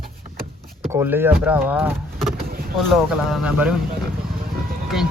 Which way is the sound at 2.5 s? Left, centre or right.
Right.